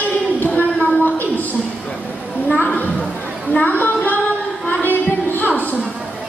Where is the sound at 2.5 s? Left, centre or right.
Left.